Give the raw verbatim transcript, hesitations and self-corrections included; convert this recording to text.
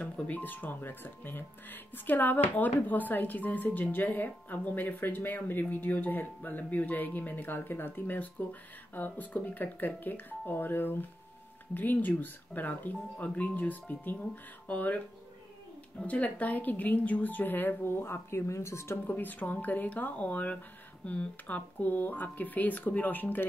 को भी स्ट्रॉन्ग रख सकते हैं। इसके अलावा और भी बहुत सारी चीज़ें, जैसे जिंजर है, अब वो मेरे फ्रिज में और मेरी वीडियो जो है लंबी हो जाएगी, मैं निकाल के लाती, मैं उसको उसको भी कट करके और ग्रीन जूस बनाती हूँ और ग्रीन जूस पीती हूँ। और मुझे लगता है कि ग्रीन जूस जो है वो आपके इम्यून सिस्टम को भी स्ट्रॉन्ग करेगा और आपको आपके फेस को भी रोशन करेगा।